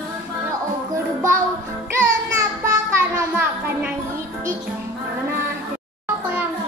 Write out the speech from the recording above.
Oh kerbau, kenapa? Karena makan yang itik. Nah, yang.